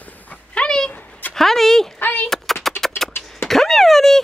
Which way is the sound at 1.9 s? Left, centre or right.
Left.